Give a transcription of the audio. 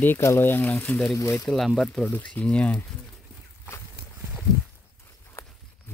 Jadi kalau yang langsung dari buah itu lambat produksinya.